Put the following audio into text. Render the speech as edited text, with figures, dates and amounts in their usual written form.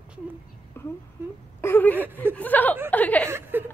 So, okay.